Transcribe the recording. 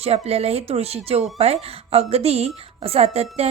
आपल्याला हे तुळशीचे उपाय अगदी सातत्याने.